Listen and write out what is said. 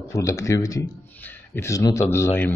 Productivity. It is not a design.